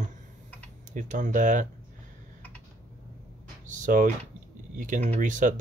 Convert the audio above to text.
We've done that. So you can reset